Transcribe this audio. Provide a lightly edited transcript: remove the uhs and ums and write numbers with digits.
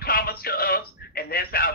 Promise to us, and that's our